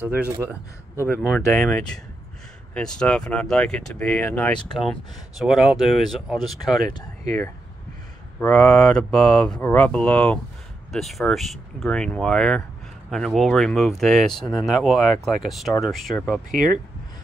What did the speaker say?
So there's a little bit more damage and stuff, and I'd like it to be a nice comb. So what I'll do is I'll just cut it here, right above or right below this first green wire, and we'll remove this, and then that will act like a starter strip up here.